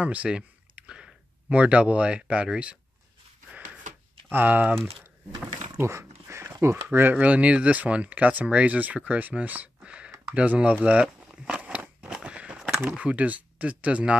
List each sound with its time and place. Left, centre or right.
0.0 s speech: right
4.3 s speech: right
5.8 s speech: right
7.2 s speech: right
11.6 s a sound: right
12.9 s speech: right